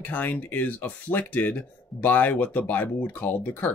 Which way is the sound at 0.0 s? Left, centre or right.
Left.